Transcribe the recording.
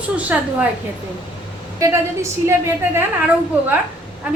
সুস্বাদু হয় খেতে। এটা যদি শিলে বেটে দেন আরও উপকার। আমি।